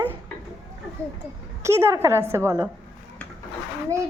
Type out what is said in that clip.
কি দরকার আছে বলো? আমি।